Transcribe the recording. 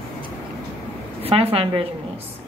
500 mils.